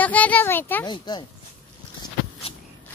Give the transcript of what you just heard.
नहीं काय.